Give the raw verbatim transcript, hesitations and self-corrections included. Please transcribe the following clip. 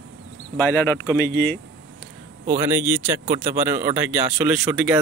বাইলা ডট কমে গিয়ে ওখানে গিয়ে চেক করতে পারেন ওটা কি আসলে সঠিক।